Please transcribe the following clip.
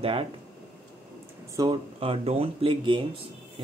That. So don't play games.